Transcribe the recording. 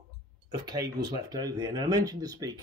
of cables left over here. Now I mentioned the speaker.